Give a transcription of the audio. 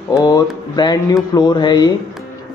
और brand new floor है ये।